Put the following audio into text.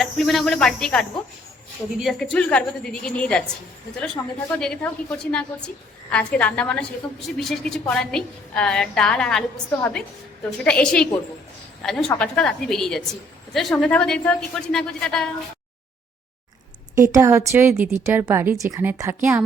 খুলবে না বলে বাড়িতেই কাটবো। তো দিদি আজকে চুল কাটবো, তো দিদিকে নিয়ে যাচ্ছি। তো চলো সঙ্গে থাকো, দেখে থাকো কি করছি না করছি। আর আজকে রান্না বান্না সেরকম কিছু বিশেষ কিছু করার নেই, ডাল আর আলু পোস্ত হবে, তো সেটা এসেই করবো। তার জন্য সকাল সকাল রাত্রি বেরিয়ে যাচ্ছি। তো চলো সঙ্গে থাকো, দেখতে থাকো কি করছি না করছি। টাটা। এটা হচ্ছে ওই দিদিটার বাড়ি যেখানে থাকে।